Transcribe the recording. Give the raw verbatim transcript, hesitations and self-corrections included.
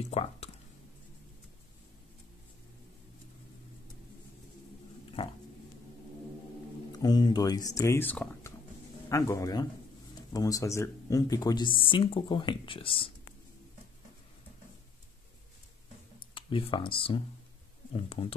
E quatro. Ó. Um, dois, três, quatro. Agora, vamos fazer um picô de cinco correntes. E faço um ponto.